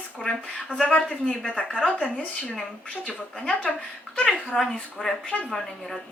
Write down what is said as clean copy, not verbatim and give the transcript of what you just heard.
Skóry, a zawarty w niej beta-karoten jest silnym przeciwutleniaczem, który chroni skórę przed wolnymi rodnikami.